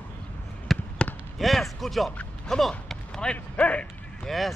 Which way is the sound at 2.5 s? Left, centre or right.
Centre.